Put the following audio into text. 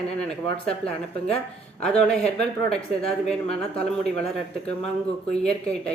என்னென்னு எனக்கு வாட்ஸ்அப்பில் அனுப்புங்க. அதோட ஹெர்பல் ப்ராடக்ட்ஸ் ஏதாவது வேணுமானா தலைமுடி வளர்கிறதுக்கு, மங்குக்கு, இயற்கை.